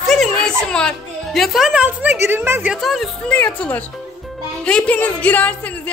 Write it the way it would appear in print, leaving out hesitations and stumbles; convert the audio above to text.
Senin ne işin var? Yatağın altına girilmez, yatağın üstünde yatılır. Hepiniz girerseniz.